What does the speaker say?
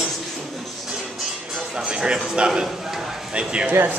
Stop it. Hurry up and stop it. Thank you. Yeah.